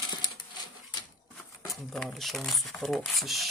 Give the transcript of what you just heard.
Далі, що у нас у коробці?